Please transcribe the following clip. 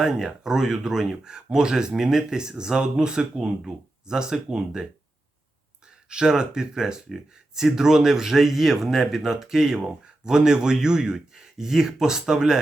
Рою дронів може змінитись за одну секунду, за секунди. Ще раз підкреслюю, ці дрони вже є в небі над Києвом, вони воюють, їх поставляють.